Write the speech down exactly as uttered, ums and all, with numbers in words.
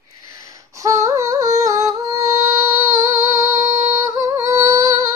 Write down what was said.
हो।